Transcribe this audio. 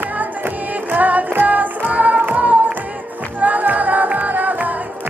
Никогда свободы. Ла-ла-ла-ла-ла-ла.